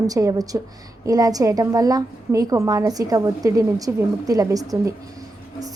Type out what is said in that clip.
చేయవచ్చు. ఇలా చేయటం వల్ల మీకు మానసిక ఒత్తిడి నుంచి విముక్తి లభిస్తుంది.